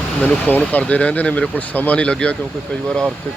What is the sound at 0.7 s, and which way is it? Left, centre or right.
Speech, left.